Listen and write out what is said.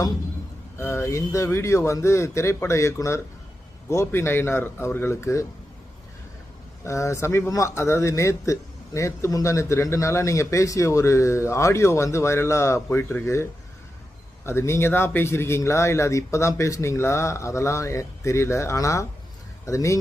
இந்த வீடியோ வந்து திரைப்பட இயக்குனர் கோபி நயினார் அவர்களுக்கு சமீபமாக, அதாவது நேற்று முந்தா நேற்று 2 நாளாக நீங்கள் பேசிய ஒரு ஆடியோ வந்து வைரலாக போயிட்டுருக்கு. அது நீங்கள் தான் பேசியிருக்கீங்களா இல்லை அது இப்போ தான் பேசுனீங்களா அதெல்லாம் தெரியல. ஆனால் அது நீங்கள்.